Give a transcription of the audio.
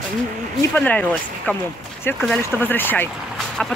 Не понравилось никому. Все сказали, что возвращай. А